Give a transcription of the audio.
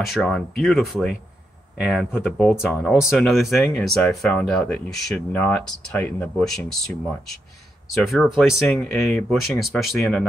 Washer on beautifully and put the bolts on. Also, another thing is I found out that you should not tighten the bushings too much. So if you're replacing a bushing, especially in a